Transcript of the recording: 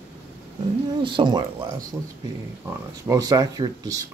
Somewhat less, let's be honest. Most accurate